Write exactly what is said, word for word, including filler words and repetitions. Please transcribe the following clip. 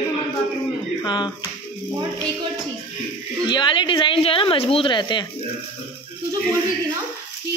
हाँ। और एक और चीज, ये वाले डिज़ाइन जो है ना मजबूत रहते हैं। तू जो बोल रही थी ना।